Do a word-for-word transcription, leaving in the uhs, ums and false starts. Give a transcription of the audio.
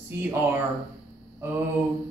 C R O.